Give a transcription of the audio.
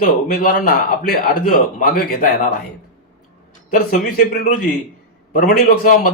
उमेदवारांना आपले अर्ज मागे घेता येणार आहेत. तर 26 एप्रिल रोजी परभणी लोकसभा.